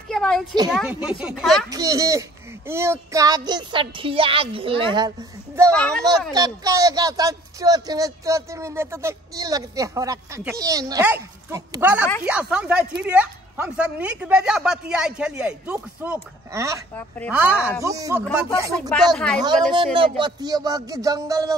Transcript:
के बाजै छी रे? देखी ई काकी सठिया गेलै हन। जब हमर कक्का एक साथ चोच में चोच मिले तो की लगते हमरा ककिए न। ए तू गलत किया समझै छी रे? हम सब नीक बेजा बतियाइ छलियै, दुख सुख। बाप रे। हां, दुख सुख बतियाइ। सुख तो घर में न बतियेबह कि जंगल में।